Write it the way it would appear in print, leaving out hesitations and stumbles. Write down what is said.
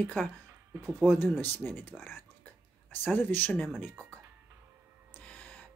U popodnevnoj smjeni 2 radnika. A sada više nema nikoga.